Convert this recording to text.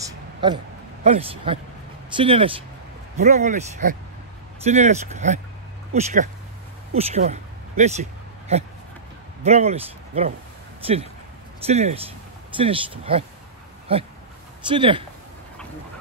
Hai, hai, Lesi, hai. Ține, Lesi. Bravo, Lesi, hai. Ține, Lesi, hai. Ușca, ușca, Lesi, hai. Bravo, Lesi, bravo. Ține, ține, Lesi. Ține și tu, hai. Hai, ține.